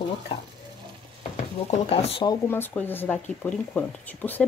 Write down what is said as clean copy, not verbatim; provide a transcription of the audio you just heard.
Vou colocar só algumas coisas daqui por enquanto, tipo.